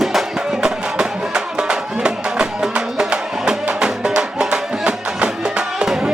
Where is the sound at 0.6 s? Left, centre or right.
Centre.